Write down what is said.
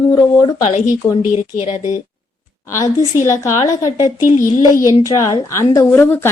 உறவோடு பழகி கொண்டிருக்கிறது. அது சில காலகட்டத்தில் இல்லை என்றால் அந்த உறவு.